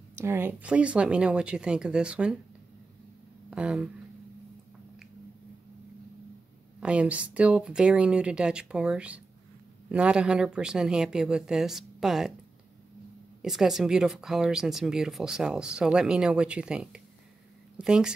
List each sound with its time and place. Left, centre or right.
0.1 s speech: centre
3.4 s speech: centre
6.8 s speech: centre
13.4 s speech: centre